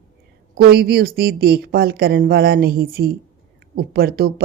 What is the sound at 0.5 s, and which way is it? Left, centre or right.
A woman's voice, right.